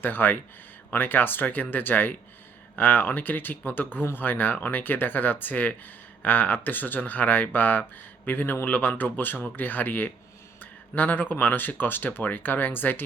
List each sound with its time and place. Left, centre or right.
0.0 s speech: left